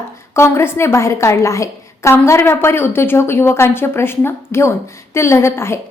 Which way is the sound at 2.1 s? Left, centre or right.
Left.